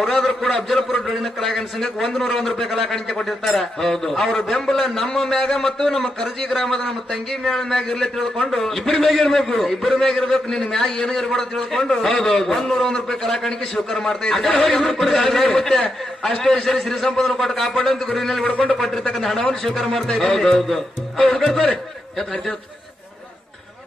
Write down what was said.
ಅವರಾದ್ರೂ ಕೂಡ ಅಫಜಲಪುರ ಡೊಳ್ಳಿನ ಕಲಾಗಾಯನ ಸಂಘಕ್ಕೆ 101 ರೂಪಾಯಿ ಕಲಾ ಕಾಣಿಕೆ ಕೊಟ್ಟಿರ್ತಾರ. ಅವರ ಬೆಂಬಲ ನಮ್ಮ ಮ್ಯಾಗ ಮತ್ತು ನಮ್ಮ ಕರ್ಜಿ ಗ್ರಾಮದ ನಮ್ಮ ತಂಗಿ ಮ್ಯಾಗ ಇರ್ಲಿ ತಿಳಿದುಕೊಂಡು, ಇಬ್ಬರ ಮ್ಯಾಗ ಇರ್ಬೇಕು, ಇಬ್ಬರ ಮ್ಯಾಗ ಇರ್ಬೇಕು, ನಿನ್ನ ಮ್ಯಾಗ ಏನು ಇರ್ಬಾರ್ದು ತಿಳಿದುಕೊಂಡು 101 ರೂಪಾಯಿ ಕಲಾ ಕಾಣಿಕೆ ಸ್ವೀಕಾರ ಮಾಡ್ತಾ ಇದ್ದಾರೆ. ಮತ್ತೆ ಅಷ್ಟೇ ಸರಿ ಶ್ರೀ ಸಂಪದನ್ನು ಕೊಟ್ಟು ಕಾಪಾಡಿ ಅಂತ ಗುರುವಿನಲ್ಲಿ ಬಿಡ್ಕೊಂಡು ಕೊಟ್ಟಿರ್ತಕ್ಕಂಥ ಹಣವನ್ನು ಸ್ವೀಕಾರ ಮಾಡ್ತಾ ಇದ್ದಾರೆ.